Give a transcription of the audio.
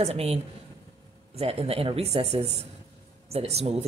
Doesn't mean that in the inner recesses that it's smooth.